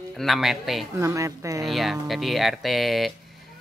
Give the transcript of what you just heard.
6 RT. 6 RT. Iya, jadi RT.